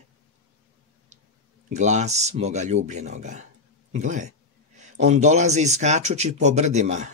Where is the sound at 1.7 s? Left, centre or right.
Right.